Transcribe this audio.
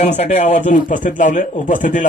साठी आवर्जून उपस्थिती.